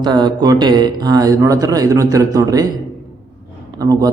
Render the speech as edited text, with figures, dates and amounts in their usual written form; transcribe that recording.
ಕೋಟೆ. ಇದು ನೋಡತ್ತಾರ, ಇದನ್ನು ತಿರುಗ್ತ ನೋಡ್ರಿ ನಮಗೆ.